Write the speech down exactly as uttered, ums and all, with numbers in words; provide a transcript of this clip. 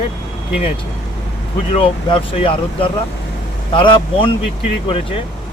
কিনেছে খুচরো ব্যবসায়ী আড়তদাররা, তারা বন বিক্রি করেছে।